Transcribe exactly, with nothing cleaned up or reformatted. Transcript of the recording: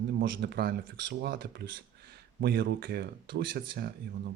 Може неправильно фіксувати, плюс мої руки трусяться, і воно.